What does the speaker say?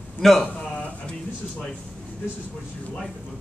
No. I mean, this is like, this is what's your life. It looked.